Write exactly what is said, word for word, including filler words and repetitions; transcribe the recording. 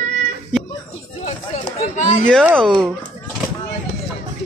Йоу!